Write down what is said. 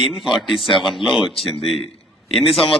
1947లో వచ్చింది. ఎన్ని సంవత్సరాలు?